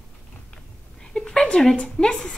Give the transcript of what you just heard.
It render it necessary.